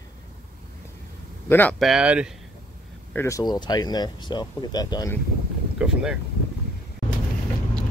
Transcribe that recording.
They're not bad. They're just a little tight in there, so we'll get that done and go from there.